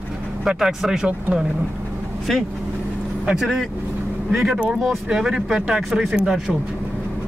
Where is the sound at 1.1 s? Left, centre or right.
Centre.